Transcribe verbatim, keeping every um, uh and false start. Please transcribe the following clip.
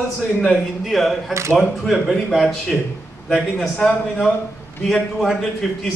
In uh, India had gone through a very bad shape. Like in Assam, you know, we had two hundred fifty.